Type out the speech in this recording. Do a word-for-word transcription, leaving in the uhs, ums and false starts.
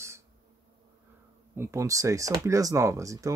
um ponto seis. São pilhas novas, então.